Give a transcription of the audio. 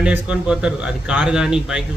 వేసుకొని పోతారు. అది కారు కానీ బైక్.